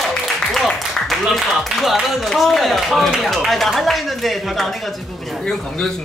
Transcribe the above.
와, 놀랍다. 이거 안 하는 거 처음이야, 처음이야. 아니, 나 할라 했는데 다들 안 해가지고 그냥. 이건 강조했.